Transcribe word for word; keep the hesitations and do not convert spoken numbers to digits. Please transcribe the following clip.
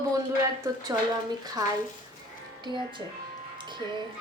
বন্ধুরা, তো চলো আমি খাই, ঠিক আছে, খেয়ে।